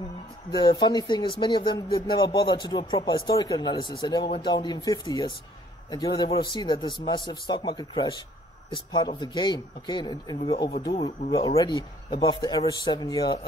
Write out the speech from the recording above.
The funny thing is, many of them did never bother to do a proper historical analysis. They never went down even 50 years. And, you know, they would have seen that this massive stock market crash is part of the game, okay? And we were overdue. We were already above the average 7-year.